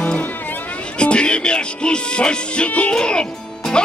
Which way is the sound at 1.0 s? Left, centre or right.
Left.